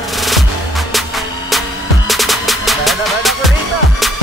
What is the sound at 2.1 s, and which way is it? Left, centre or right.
Music, centre.